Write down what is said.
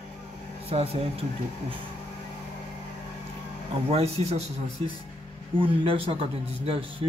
Ça, c'est un truc de ouf. Envoyer 666 ou 999 sur